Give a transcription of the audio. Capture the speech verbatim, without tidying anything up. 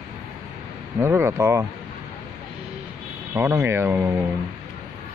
Nó rất là to. Nó nó nghe.